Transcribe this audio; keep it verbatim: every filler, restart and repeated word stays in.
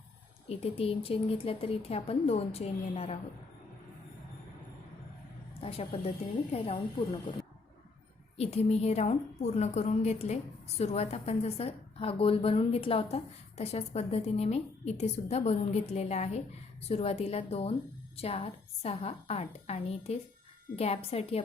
इथे तीन चेन घेतल्या तर इथे आपण दोन चेन घेणार आहोत. अशा पद्धतीने मी हे राऊंड पूर्ण करून इथे मी हे राऊंड पूर्ण करून घेतले. सुरुवात आपण जसं हा गोल बनवून घेतला होता तशाच पद्धतीने मी इथे सुद्धा बनवून घेतलेला आहे. सुरुवातीला दोन, चार, सहा, आठ आणि इथे गॅपसाठी.